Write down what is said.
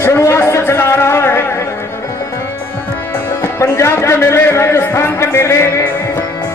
शुरुआत से चला रहा है। पंजाब के मेले, राजस्थान के मेले।